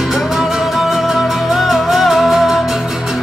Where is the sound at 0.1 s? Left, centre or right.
Centre.